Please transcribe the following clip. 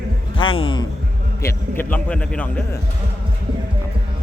ทางเพจเพชรลำเพลินนะพี่น้องเด้อ